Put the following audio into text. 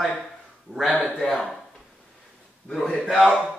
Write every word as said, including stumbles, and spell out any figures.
Ram it down. Little hip out.